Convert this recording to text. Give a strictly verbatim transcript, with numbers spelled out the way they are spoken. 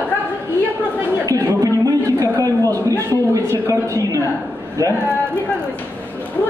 Как же, и я просто нет. То есть вы понимаете, какая у вас вырисовывается картина, да? Михаил Васильевич,